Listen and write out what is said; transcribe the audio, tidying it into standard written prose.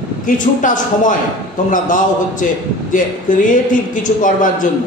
কিছুটা সময় তোমরা দাও হচ্ছে যে ক্রিয়েটিভ কিছু করবার জন্য।